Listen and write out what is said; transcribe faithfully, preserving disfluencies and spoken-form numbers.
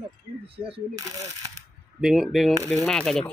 เสียศูนย์นี่เดียว ดึงดึงดึงมากก็จะ